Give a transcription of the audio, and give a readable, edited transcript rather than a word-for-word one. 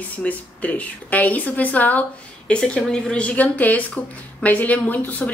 Esse trecho. É isso, pessoal. Esse aqui é um livro gigantesco, mas ele é muito sobre